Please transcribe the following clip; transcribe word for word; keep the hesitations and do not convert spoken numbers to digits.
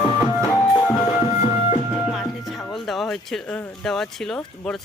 মাঠে ছাগল দেওয়া হয়েছিল, দেওয়া ছিল বড়।